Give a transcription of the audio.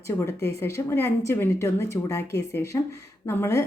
കൊടുത്തതിന് ശേഷം ഒരു 5 മിനിറ്റ് ഒന്ന് ചൂടാക്കിയ ശേഷം നമ്മൾ